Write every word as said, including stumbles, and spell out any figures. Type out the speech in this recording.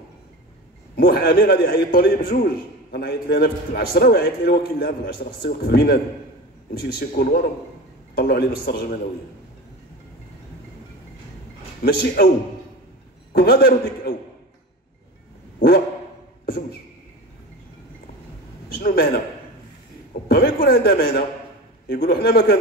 محامي غادي يعيطوا لي بجوج، غنعيط لي أنا في العشرة ويعيط لي الوكيل العام في العشرة، خصو يوقف بيناتهم، يمشي لشي couloir طلعوا عليه بالسرجم أنا وياه. ماشي أو كون غا داروا ديك أو هو بجوج. شنو المعنى؟ ربما يكون عندها معنى، يقولوا حنا ما كان.